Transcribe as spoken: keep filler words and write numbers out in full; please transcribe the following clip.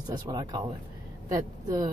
That's what I call it. That the